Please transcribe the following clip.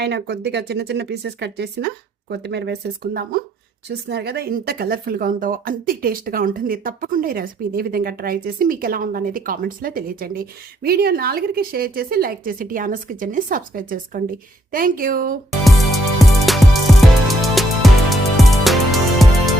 పైన కొద్దిగా చిన్న చిన్న పీసెస్ కట్ చేసిన కొత్తిమీర వేసేసుకుందాము. చూస్తున్నారు కదా ఎంత కలర్ఫుల్గా ఉందో, అంతే టేస్ట్గా ఉంటుంది. తప్పకుండా ఈ రెసిపీ ఇదే విధంగా ట్రై చేసి మీకు ఎలా ఉందనేది కామెంట్స్లో తెలియచేయండి. వీడియో నాలుగురికి షేర్ చేసి లైక్ చేసి టియానోస్ కిచెన్ని సబ్స్క్రైబ్ చేసుకోండి. Thank you.